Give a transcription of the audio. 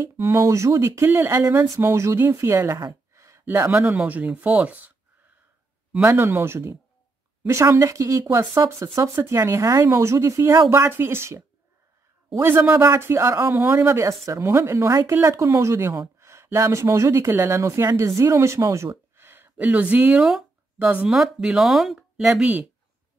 موجودة، كل ال elements موجودين فيها لهي؟ لا، منن موجودين، false، منن موجودين. مش عم نحكي equal، subset. Subset يعني هاي موجودة فيها وبعد في أشياء، وإذا ما بعد في أرقام هون ما بيأثر، مهم انه هاي كلها تكون موجودة هون. لا، مش موجودة كلها لأنه في عندي ال zero مش موجود. بقول له zero does not belong ل B.